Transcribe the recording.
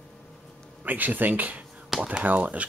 Makes you think, what the hell is